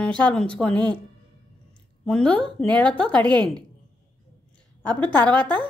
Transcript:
నిమిషాలు ఉంచుకొని ముందు నీళ్ళతో కడిగేయండి. అప్పుడు తర్వాత.